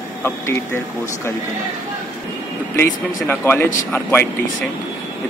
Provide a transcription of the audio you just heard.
Update their course curriculum. The placements in our college are quite decent, with